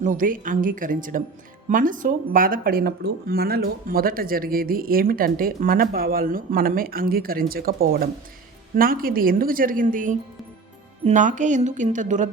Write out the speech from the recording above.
నువ్వే అంగీకరించడం. మనసు బాధపడినప్పుడు మనలో మొదట జరిగేది ఏమిటంటే మన భావాలను మనమే అంగీకరించకపోవడం. నాకు ఇది ఎందుకు జరిగింది? నాకే ఎందుకు ఇంత?